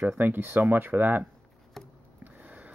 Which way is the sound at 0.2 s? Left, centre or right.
Right.